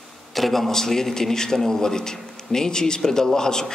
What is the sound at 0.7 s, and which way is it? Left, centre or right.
A man's voice, centre.